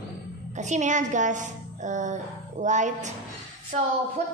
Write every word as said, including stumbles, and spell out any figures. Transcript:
Can see my hands, guys. Uh, light. So put.